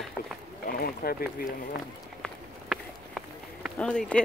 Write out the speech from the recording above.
I don't want to cry baby on the ground. Oh, they did.